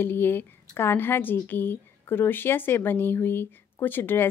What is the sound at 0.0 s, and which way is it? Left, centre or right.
A woman's voice, left.